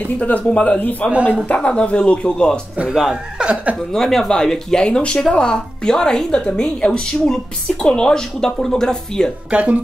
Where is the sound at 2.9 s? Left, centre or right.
Centre.